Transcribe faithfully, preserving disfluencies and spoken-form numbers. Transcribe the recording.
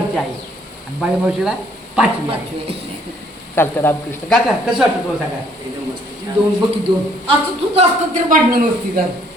आई आणि बाई मावशीला पाचवी आई. चालतं. रामकृष्ण. काका, कसं वाटतं तुम्हाला सांगा? एकदम मस्त. दोन बकी दोन असं तुझं असतं तर भांडणं नसती झालं.